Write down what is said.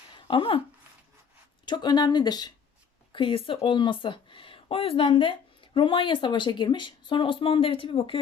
Ama çok önemlidir kıyısı olması. O yüzden de Romanya savaşa girmiş. Sonra Osmanlı Devleti bir bakıyor.